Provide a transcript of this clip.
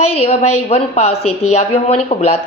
Revabhai one પાસેથી આવ્યો હોવાની કબૂલાત.